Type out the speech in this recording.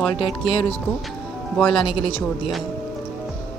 Salt add किया है और इसको बॉयल आने के लिए छोड़ दिया है।